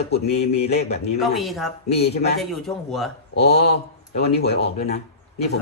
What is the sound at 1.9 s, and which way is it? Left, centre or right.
Speech, left.